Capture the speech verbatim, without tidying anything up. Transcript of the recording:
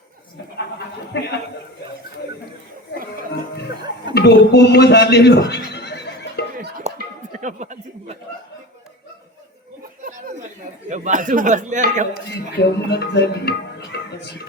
Docomo झालेलो. बाजू बसल्या. गंमत झाली.